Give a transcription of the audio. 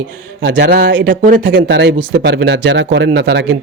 যারা এটা করে থাকেন তারাই বুঝতে পারবেন, আর যারা করেন না তারা কিন্তু।